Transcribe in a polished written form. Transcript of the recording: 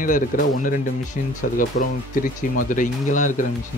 இருக்கிற 1-2 மிஷின்ஸ், அதுக்கப்புறம் திருச்சி, மதுரை இங்கெல்லாம் இருக்கிற மிஷின்.